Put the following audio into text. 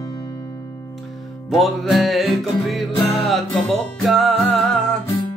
Vorrei coprire la tua bocca.